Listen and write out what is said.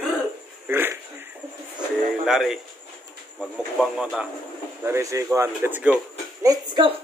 Si Larry. Magmukbang mo ta. Dari si Kuan, let's go. Let's go.